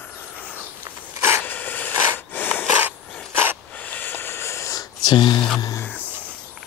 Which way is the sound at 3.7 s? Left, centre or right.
Left.